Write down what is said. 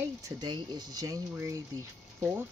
Today is January the 4th.